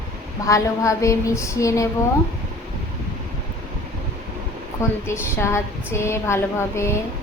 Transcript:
ভালোভাবে মিশিয়ে নেব খুন্তির সাহায্যে ভালোভাবে।